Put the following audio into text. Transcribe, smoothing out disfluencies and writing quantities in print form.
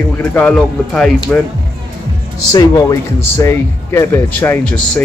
We're going to go along the pavement, see what we can see, get a bit of change of scenery.